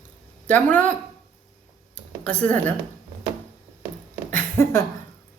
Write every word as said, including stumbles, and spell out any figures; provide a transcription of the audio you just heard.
त्यामुळं कसं झालं?